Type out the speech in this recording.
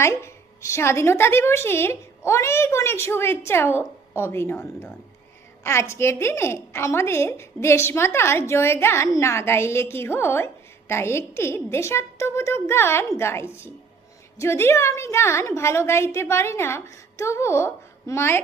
স্বাধীনতা দিবসের অনেক অনেক শুভেচ্ছা ও অভিনন্দন। আজকের দিনে আমাদের দেশমাতার জয়গান না গাইলে কি হয়, তাই একটি দেশাত্মবোধক গান গাইছি। যদিও আমি গান ভালো গাইতে পারি না, তবুও মায়ের।